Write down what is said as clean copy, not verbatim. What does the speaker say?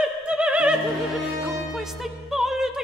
Con questa in volto.